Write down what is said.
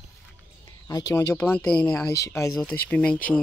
Aqui onde eu plantei, né, as outras pimentinhas.